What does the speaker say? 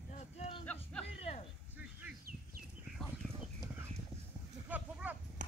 Turn the speed.